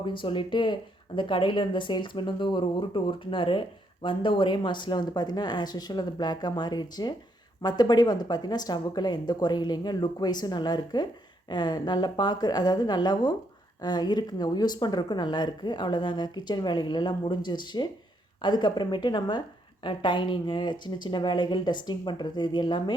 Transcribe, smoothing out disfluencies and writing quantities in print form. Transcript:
அப்படின்னு சொல்லிட்டு அந்த கடையில் இருந்த சேல்ஸ்மேன் வந்து ஒரு உருட்டு உருட்டுனார். வந்த ஒரே மாதத்தில் வந்து பார்த்திங்கன்னா ஆஸ் யூஷுவல் அது பிளாக்காக மாறிடுச்சு. மற்றபடி வந்து பார்த்திங்கன்னா ஸ்டவ்வுக்கெல்லாம் எந்த குறையும் இல்லைங்க. லுக் வைஸும் நல்லாயிருக்கு. நல்லா பார்க்க, அதாவது நல்லாவும் இருக்குங்க. யூஸ் பண்ணுறதுக்கும் நல்லா இருக்குது. அவ்வளோதாங்க, கிச்சன் வேலைகள் எல்லாம் முடிஞ்சிருச்சு. அதுக்கப்புறமேட்டு நம்ம டைனிங்கு, சின்ன சின்ன வேலைகள், டஸ்டிங் பண்ணுறது, இது எல்லாமே.